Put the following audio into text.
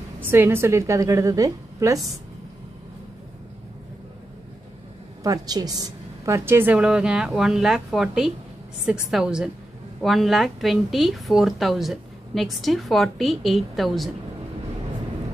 So என்ன சொல்லியிருக்கு அதுக்கு அடுத்தது? Plus purchase. Purchase எவ்வளோங்க? 1,46,000, 1,24,000, next 48,000.